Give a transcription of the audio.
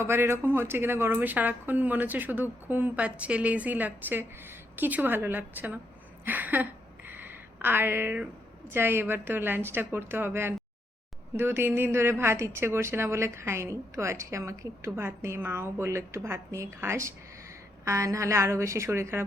সবার এরকম হচ্ছে কিনা, গরমে সারাক্ষণ মনে হচ্ছে শুধু ঘুম পাচ্ছে, লেজি লাগছে, কিছু ভালো লাগছে না। আর যাই, এবার তো লাঞ্চটা করতে হবে। আর 2-3 দিন ধরে ভাত ইচ্ছে করছে না বলে খাইনি, তো আজকে আমাকে একটু ভাত নিয়ে, মাও বললো একটু ভাত নিয়ে খাস, আর নাহলে আরও বেশি শরীর খারাপ।